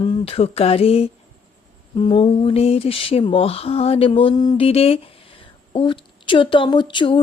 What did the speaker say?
অন্ধকারে মৌনের সে মহান মন্দিরে উচ্চতম।